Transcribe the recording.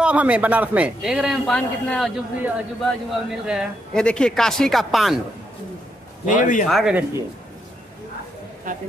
अब हमें बनारस में देख रहे हैं पान कितना अजूबा अजूबा मिल रहा है। ये देखिए काशी का पान। नहीं भैया आगे देखिए।